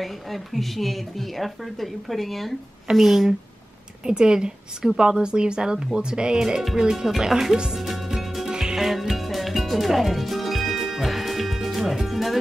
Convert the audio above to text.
I appreciate the effort that you're putting in. I mean, I did scoop all those leaves out of the pool today and it really killed my arms. I understand. Okay. It's another